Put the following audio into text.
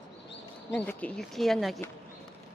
なんだっけ、雪柳。